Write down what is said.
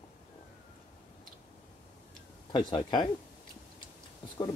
Tastes okay. It's got a